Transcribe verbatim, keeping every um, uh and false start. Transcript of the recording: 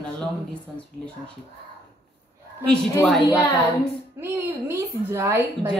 A long distance relationship. Hii shit why work out. Mi mi sijai, but.